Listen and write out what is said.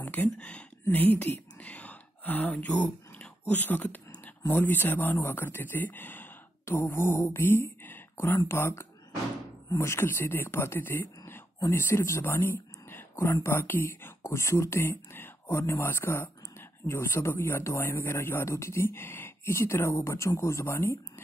मुमकिन नहीं थी। जो उस वक्त मौलवी साहिबान हुआ करते थे तो वो भी कुरान पाक मुश्किल से देख पाते थे। उन्हें सिर्फ ज़बानी कुरान पाक की कुछ सूरतें और नमाज का जो सबक या दुआएं वगैरह याद होती थी। इसी तरह वो बच्चों को ज़बानी।